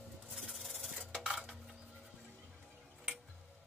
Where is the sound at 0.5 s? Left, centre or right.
Centre.